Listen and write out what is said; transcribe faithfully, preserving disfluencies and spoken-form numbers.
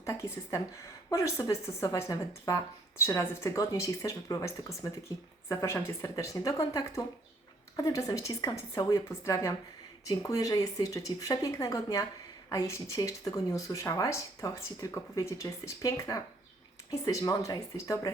Taki system możesz sobie stosować nawet dwa, trzy razy w tygodniu. Jeśli chcesz wypróbować te kosmetyki, zapraszam Cię serdecznie do kontaktu. A tymczasem ściskam Cię, całuję, pozdrawiam. Dziękuję, że jesteś, życzę Ci przepięknego dnia. A jeśli dzisiaj jeszcze tego nie usłyszałaś, to chcę Ci tylko powiedzieć, że jesteś piękna, jesteś mądra, jesteś dobra.